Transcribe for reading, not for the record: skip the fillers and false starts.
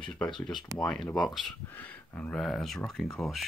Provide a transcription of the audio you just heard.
Which is basically just white in a box and rare as Rockinghorse.